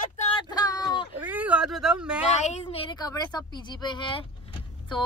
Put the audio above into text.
अभी बात बताऊं मैं, गाइस मेरे कपड़े सब पीजी पे है। तो।